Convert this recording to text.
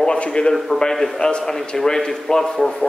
POLANDtogether provided us an integrated platform for